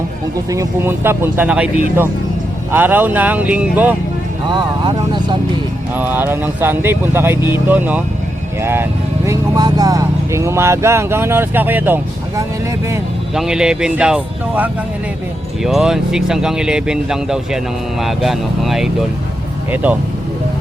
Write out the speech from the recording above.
Kung gusto niyo pumunta, punta na kayo dito. Araw ng Linggo. Oo, araw na Sunday. Oh, araw ng Sunday, punta kayo dito, no? Yan. Tuwing umaga. Tuwing umaga, hanggang ano oras ka, Kuya Dong? Hanggang 11. Hanggang 11 daw. 6 to hanggang 11. Yon, 6 hanggang 11 lang daw siya ng umaga, no, mga idol. Ito.